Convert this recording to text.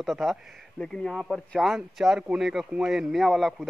होता था, लेकिन यहाँ पर चार कोने का कुआं ये नया वाला खुदा।